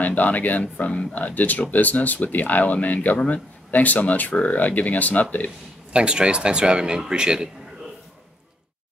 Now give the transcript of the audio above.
Donegan from Digital Business with the Isle of Man government. Thanks so much for giving us an update. Thanks, Trace. Thanks for having me. Appreciate it.